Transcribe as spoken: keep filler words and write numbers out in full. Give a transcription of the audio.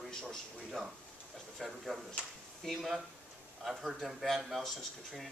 Resources, we don't, as the federal government does. FEMA, I've heard them badmouth since Katrina.